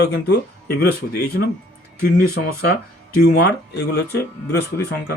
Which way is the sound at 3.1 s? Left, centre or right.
Left.